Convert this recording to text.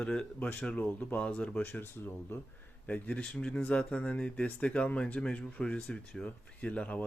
Başarılı oldu, bazıları başarısız oldu. Ya girişimcinin zaten hani destek almayınca mecbur projesi bitiyor. Fikirler havada.